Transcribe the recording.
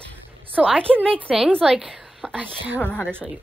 So I can make things like, I don't know how to show you.